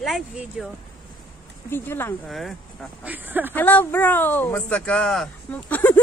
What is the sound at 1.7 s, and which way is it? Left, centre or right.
Speech, centre.